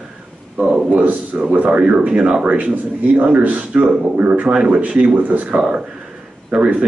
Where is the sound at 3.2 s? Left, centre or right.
Right.